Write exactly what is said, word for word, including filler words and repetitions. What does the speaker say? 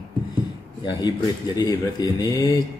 Yang hybrid. Jadi hybrid ini.